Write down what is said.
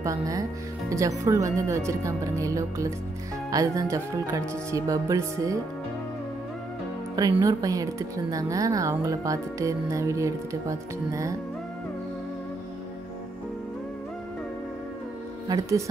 இருப்பாங்க. இப்போ ஜஃப்ருல் வந்து இதை வச்சுருக்கான் பாருங்கள், எல்லோ கலர், அதுதான் ஜஃப்ருல் கிடச்சிச்சு. பபிள்ஸு. அப்புறம் இன்னொரு பையன் எடுத்துகிட்டு இருந்தாங்க, நான் அவங்கள பார்த்துட்டு இருந்தேன், வீடியோ எடுத்துகிட்டு பார்த்துட்டு இருந்தேன். அடுத்து.